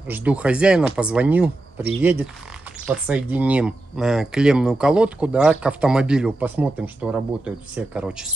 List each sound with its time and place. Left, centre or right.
0.1 s speech: centre